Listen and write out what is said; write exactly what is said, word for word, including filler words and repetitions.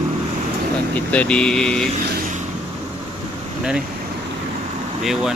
Sekarang kita di mana ni? Dewan.